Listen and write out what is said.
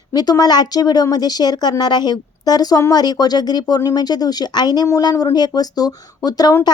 मी तुम्हाला आजच्या व्हिडिओमध्ये शेअर करणार आहे. तर सोमवारी कोजागिरी पौर्णिमेच्या दिवशी आईने मुलांवरून ही एक वस्तू उतरवून.